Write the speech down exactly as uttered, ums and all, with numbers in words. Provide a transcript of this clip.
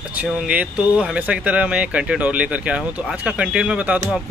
अच्छे होंगे। तो हमेशा की तरह मैं कंटेंट और लेकर के आया हूँ। तो आज का कंटेंट मैं बता दूँ आपको।